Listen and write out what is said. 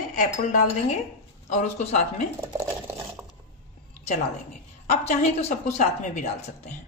Apple डाल देंगे और उसको साथ में चला देंगे। आप चाहें तो सब कुछ साथ में भी डाल सकते हैं।